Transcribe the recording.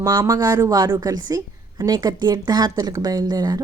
మామగారు వారు కలిసి అనేక తీర్థయాత్రలకు బయలుదేరారు.